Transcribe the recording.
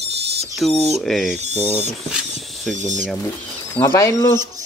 Satu ekor segunting abu. Ngapain lu?